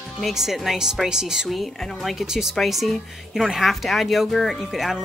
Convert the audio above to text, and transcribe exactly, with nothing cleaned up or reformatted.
Makes it nice, spicy, sweet. I don't like it too spicy. You don't have to add yogurt. You could add a